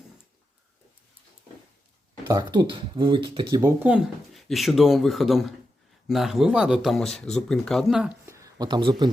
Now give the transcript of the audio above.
Так, тут великий такий балкон із чудовим виходом на леваду. Там ось зупинка одна, отам зупинка.